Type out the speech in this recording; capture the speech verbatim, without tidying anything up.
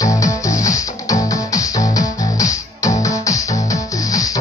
(no speech)